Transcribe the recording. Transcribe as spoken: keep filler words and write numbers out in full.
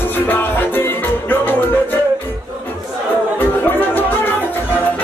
Bahati nyomundeke.